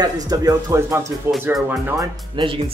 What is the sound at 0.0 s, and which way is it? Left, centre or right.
Speech, centre.